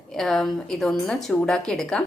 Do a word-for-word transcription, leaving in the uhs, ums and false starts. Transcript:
ഇതൊന്ന് ചൂടാക്കി എടുക്കാം.